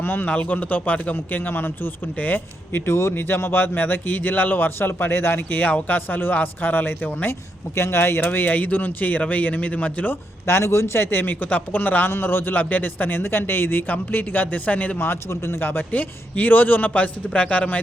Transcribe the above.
ఖమ్మం, నల్గొండతో పాటుగా ముఖ్యంగా మనం చూసుకుంటే ఇటు నిజామాబాద్, మెదక్ ఈ జిల్లాల్లో వర్షాలు పడేదానికి అవకాశాలు, ఆస్కారాలు అయితే ఉన్నాయి. ముఖ్యంగా 25 నుంచి 28 మధ్యలో. దాని గురించి అయితే మీకు తప్పకుండా రానున్న రోజుల్లో అప్డేట్ ఇస్తాను. ఎందుకంటే ఇది కంప్లీట్గా దిశ అనేది మార్చుకుంటుంది కాబట్టి ఈ రోజు ఉన్న పరిస్థితి ప్రకారం.